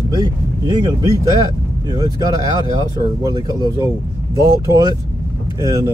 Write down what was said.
Be. You ain't gonna beat that. You know, it's got an outhouse, or what do they call those old vault toilets, and